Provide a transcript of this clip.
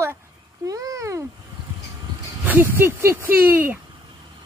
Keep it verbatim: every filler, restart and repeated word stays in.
Mm. Hi hi hi hi.